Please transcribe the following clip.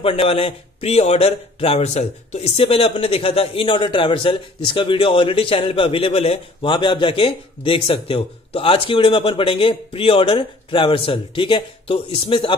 पढ़ने वाले हैं pre order traversal. तो इससे पहले अपन ने देखा था in order traversal, जिसका video already channel पे अवेलेबल है, वहां पे आप जाके देख सकते हो। तो आज की वीडियो में अपन पढ़ेंगे pre order traversal, ठीक है। तो इसमें।